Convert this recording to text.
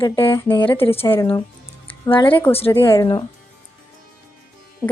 നേരെ തിരിച്ചായിരുന്നു. വളരെ കുസൃതിയായിരുന്നു.